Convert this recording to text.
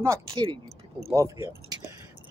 Not kidding you. People love him.